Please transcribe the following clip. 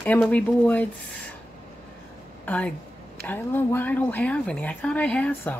Emery boards. I don't know why I don't have any. I thought I had some.